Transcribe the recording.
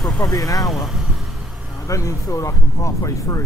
For probably an hour. I don't even feel like I'm halfway through.